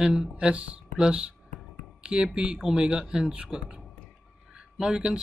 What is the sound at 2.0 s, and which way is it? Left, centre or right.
Speech, centre.